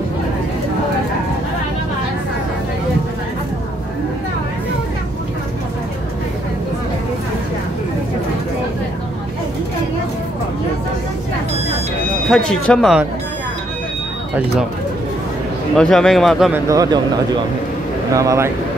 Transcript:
开启车门，开启车门。我下面个嘛专门都用到这方面，那拜拜。